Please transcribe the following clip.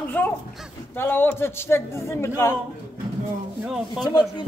Zo, tala orta çiçek dizi mi ka? No. No, çima.